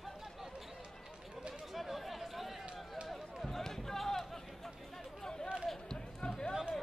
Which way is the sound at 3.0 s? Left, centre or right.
Right.